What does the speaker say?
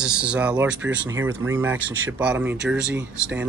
This is Lars Pearson here with MarineMax in Ship Bottom, New Jersey, standing.